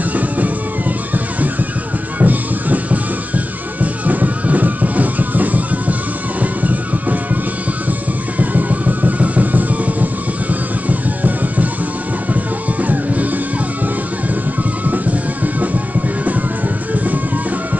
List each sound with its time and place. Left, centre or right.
2.1 s music: right
8.4 s music: right
12.8 s music: right
14.9 s music: right
16.9 s music: right